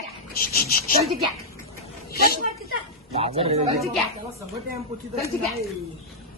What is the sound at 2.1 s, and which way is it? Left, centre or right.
Speech, left.